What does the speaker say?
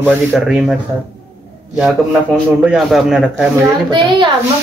बाजी कर रही है मेरे साथ। जाकर अपना फोन ढूंढो जहाँ पे आपने रखा है, मुझे नहीं पता। यार।